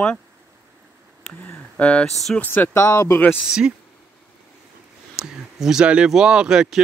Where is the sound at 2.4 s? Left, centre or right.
Left.